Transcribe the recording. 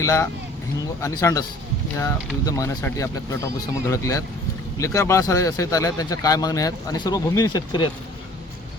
हिंग आणि सांडस या विविध मागण्यासाठी आपल्या कलेक्टर ऑफिससमोर धडकले आहेत. लेकरा बाळा सहित आल्या आहेत. त्यांच्या काय मागण्या आहेत आणि सर्व भूमिहीन शेतकरी आहेत.